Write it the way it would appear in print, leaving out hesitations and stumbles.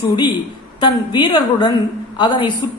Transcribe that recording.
சூடி தன் வீரர்களுடன் அதனை சுற்றி.